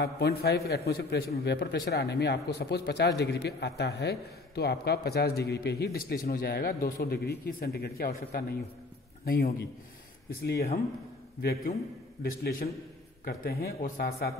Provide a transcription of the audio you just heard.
0.5 atmosphere pressure vapour pressure आने में आपको सपोज 50 डिग्री पे आता है तो आपका 50 डिग्री पे ही डिस्टिलेशन हो जाएगा, 200 डिग्री की सेंटीग्रेड की आवश्यकता नहीं होगी। इसलिए हम वैक्यूम डिस्टिलेशन करते हैं और साथ साथ।